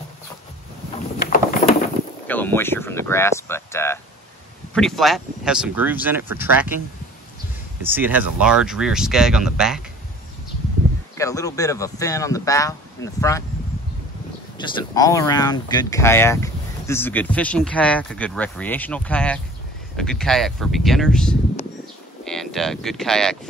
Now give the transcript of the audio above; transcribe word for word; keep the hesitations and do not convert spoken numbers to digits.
Got a little moisture from the grass, but uh, pretty flat. Has some grooves in it for tracking. You can see it has a large rear skeg on the back. Got a little bit of a fin on the bow in the front. Just an all-around good kayak. This is a good fishing kayak, a good recreational kayak, a good kayak for beginners, and a good kayak.